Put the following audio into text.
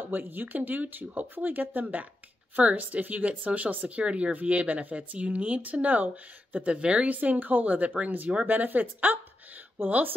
What you can do to hopefully get them back. First, if you get Social Security or VA benefits, you need to know that the very same COLA that brings your benefits up will also